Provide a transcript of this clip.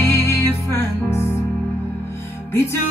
Difference between.